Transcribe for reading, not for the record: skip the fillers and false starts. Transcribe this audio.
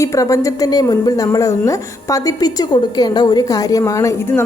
ഈ പ്രപഞ്ചത്തിന്റെ മുൻപിൽ നമ്മളൊന്ന് പതിപ്പിച്ച് കൊടുക്കേണ്ട ഒരു കാര്യമാണ്. ഇത്.